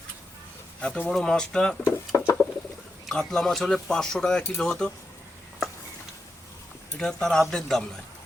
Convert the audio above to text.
এত বড় মাছটা কাতলা মাছ হলে 500 টাকা কিলো হতো, এটা তার অর্ধেক দাম নয়।